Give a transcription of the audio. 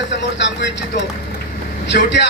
समोर सांगू इच्छितो, शेवटी.